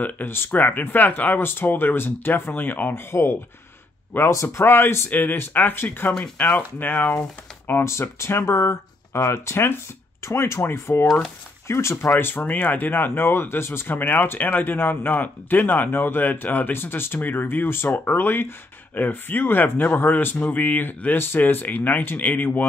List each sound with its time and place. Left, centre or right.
0.0 s speech: left
0.5 s speech: left
4.3 s speech: left
4.6 s speech: left
7.8 s speech: left
12.2 s speech: left